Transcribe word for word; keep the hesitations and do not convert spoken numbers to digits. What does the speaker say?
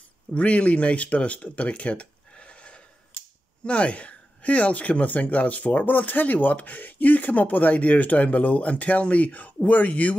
Really nice bit of, bit of kit. Now, who else can I think that is for? Well, I'll tell you what, you come up with ideas down below and tell me where you